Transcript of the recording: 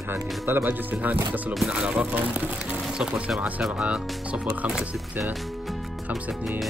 الهاندي. لطلب أجهزة الهاندي اتصلوا بنا على الرقم 077 056 52.